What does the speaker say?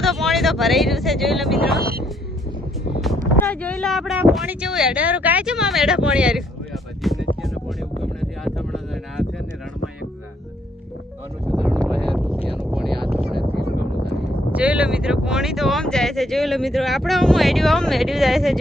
તો પાણી તો ભરાઈ રહ્યું છે, જોઈ લો મિત્રો. જોઈ લો, આપણે આ પાણી કેવું હેડે હારું કાંઈ છે મામ હેડે પાણી હાર્યું. હવે આ બધી નદીઓનું પાણી ઉગમણેથી આથમણે જાય ને આ છે ને રણમાં એક જાય. નાનું શું રણમાં છે, એનું પાણી આથમણેથી ઉગમણું થાય. જોઈ લો મિત્રો, પાણી તો આમ જાય છે. જોઈ લો મિત્રો, આપણે આમ હેડ્યું, આમ હેડ્યું જાય છે.